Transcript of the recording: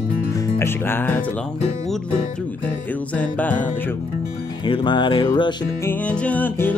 As she glides along the woodland, through the hills and by the shore. Hear the mighty rush of the engine, hear the